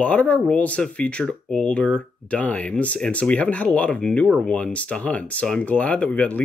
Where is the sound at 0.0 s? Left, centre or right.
Left.